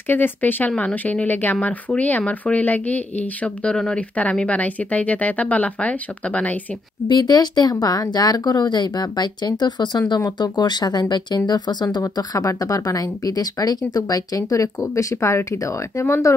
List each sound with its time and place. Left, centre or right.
0.1 s speech: left
3.7 s speech: centre
4.2 s speech: centre
7.1 s speech: left